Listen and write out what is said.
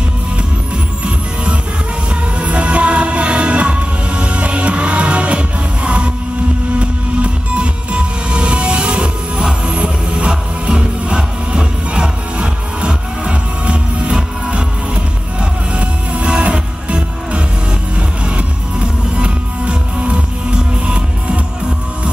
เธอและฉันจะก้าวเดินไป ไปหาไปด้วยกัน